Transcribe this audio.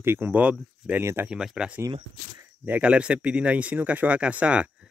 Aqui com o Bob, Belinha tá aqui mais pra cima. Né, a galera sempre pedindo aí, ensina o cachorro a caçar.